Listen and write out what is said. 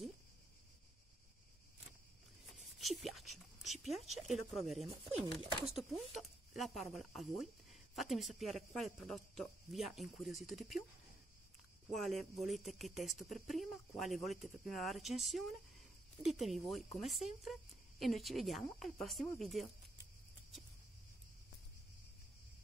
Ci piace, ci piace e lo proveremo. Quindi a questo punto la parola a voi, fatemi sapere quale prodotto vi ha incuriosito di più, quale volete che testo per prima, quale volete per prima la recensione, ditemi voi come sempre e noi ci vediamo al prossimo video.